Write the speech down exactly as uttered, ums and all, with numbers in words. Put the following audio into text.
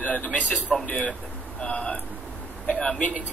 Uh, the message from the uh, uh, main.